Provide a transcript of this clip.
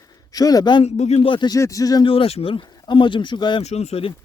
Şöyle, ben bugün bu ateşe yetişeceğim diye uğraşmıyorum. Amacım şu, gayem şunu söyleyeyim.